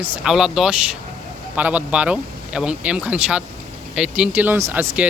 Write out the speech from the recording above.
আওলাদ 10, পারাবত 12 এবং এম খান 7, এই তিনটি লঞ্চ আজকে।